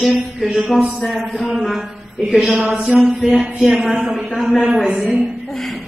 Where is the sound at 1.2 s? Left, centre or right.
Centre.